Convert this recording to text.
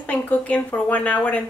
It's been cooking for 1 hour and